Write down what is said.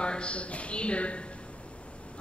Of either.